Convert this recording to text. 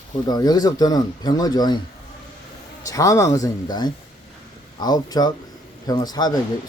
그러다 여기서부터는 병어죠. 자망어선입니다. 9척 병어 400.